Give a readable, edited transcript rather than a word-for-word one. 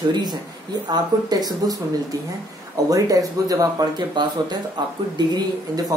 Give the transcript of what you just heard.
theories हैं ये आपको टेक्स्ट बुक्स में मिलती हैं और वही टेक्स्ट बुक जब आप पढ़ के पास होते हैं तो आपको degree in the form